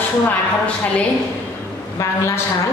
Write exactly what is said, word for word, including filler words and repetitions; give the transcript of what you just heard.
আঠারো সালে বাংলা সাল।